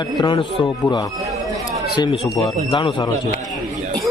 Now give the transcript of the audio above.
300 પૂરા, semi super, દાણો સારો છે.